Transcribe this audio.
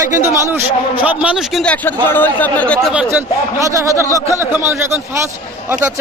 কিন্তু মানুষ, সব মানুষ কিন্তু একসাথে জড়ো হয়েছে, আপনারা দেখতে পাচ্ছেন হাজার হাজার লক্ষ লক্ষ মানুষ এখন ফার্স্ট অর্থাৎ।